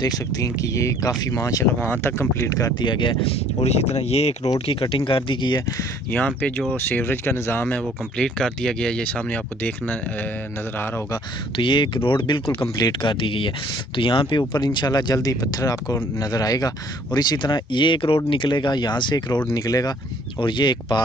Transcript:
देख सकते हैं कि ये काफ़ी माशाल्लाह वहाँ तक कंप्लीट कर दिया गया है। और इसी तरह ये एक रोड की कटिंग कर दी गई है। यहाँ पे जो सीवरेज का निज़ाम है वो कंप्लीट कर दिया गया है। ये सामने आपको देखना नज़र आ रहा होगा। तो ये एक रोड बिल्कुल कंप्लीट कर दी गई है। तो यहाँ पे ऊपर इंशाल्लाह जल्दी पत्थर आपको नज़र आएगा। और इसी तरह ये एक रोड निकलेगा, यहाँ से एक रोड निकलेगा और ये एक पार्क।